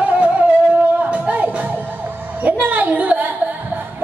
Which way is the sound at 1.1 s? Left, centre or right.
Right.